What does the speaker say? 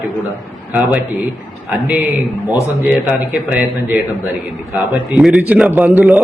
కూడా. కాబట్టి అన్ని మోసం చేయటానికే ప్రయత్నం చేయటం జరిగింది. కాబట్టి మీరు ఇచ్చిన బంద్లో.